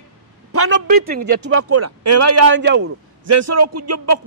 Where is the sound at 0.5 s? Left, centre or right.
Right.